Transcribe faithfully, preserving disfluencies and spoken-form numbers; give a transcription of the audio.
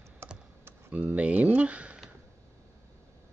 Name.